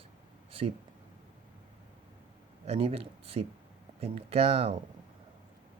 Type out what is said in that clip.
10 อันนี้เป็น 10 เป็น 9